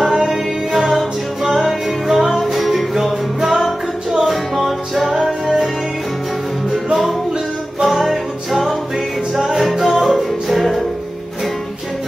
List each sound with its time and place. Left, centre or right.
0.8 s music: centre
7.8 s music: centre
9.3 s music: centre